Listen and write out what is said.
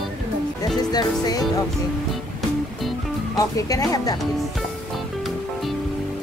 This is the rosé? Okay. Okay, can I have that, please?